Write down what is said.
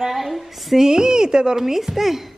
Sí, te dormiste.